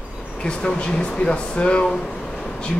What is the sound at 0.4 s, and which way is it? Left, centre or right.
Speech, centre.